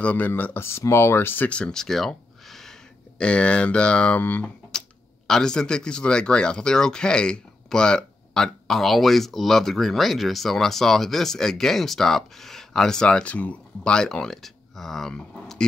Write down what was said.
Them in a smaller 6-inch scale. And I just didn't think these were that great. I thought they were okay, but I always loved the Green Ranger. So when I saw this at GameStop, I decided to bite on it.